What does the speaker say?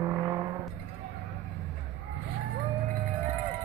(no speech)